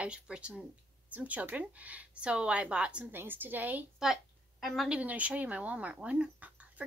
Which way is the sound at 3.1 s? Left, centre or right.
Right.